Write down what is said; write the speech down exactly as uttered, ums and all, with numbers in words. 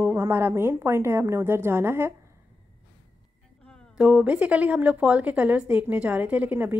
हमारा main point है, हमने उधर जाना है। तो बेसिकली हम लोग फॉल के कलर्स देखने जा रहे थे, लेकिन अभी।